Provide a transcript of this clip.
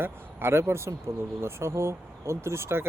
2.5% প্রণোদনা সহ 29 টাকা।